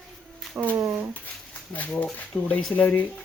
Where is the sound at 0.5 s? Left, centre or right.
Right.